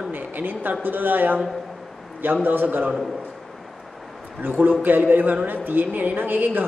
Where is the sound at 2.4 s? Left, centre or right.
Right.